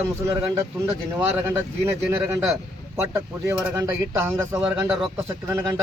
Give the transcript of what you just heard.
ಮುಸುಲರ ಗಂಡ, ತುಂಡ ಜನಿವಾರ ಗಂಡ, ದೀನ ಜೈನರ ಗಂಡ, ಕೊಟ್ಟ ಕುದಿಯವರ ಗಂಡ, ಇಟ್ಟ ಹಂಗಸವರ ಗಂಡ, ರೊಕ್ಕ ಸೊಕ್ಕಿದನ ಗಂಡ.